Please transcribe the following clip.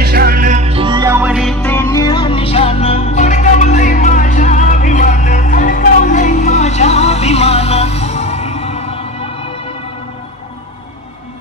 निशान, किल्ल्यावरी ते निळा निशान, फडकवलंय माझ्या अभिमान, फडकवलंय माझ्या अभिमान.